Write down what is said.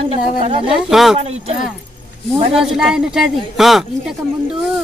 3 రోజులు అయినది. ఇంతకు ముందు.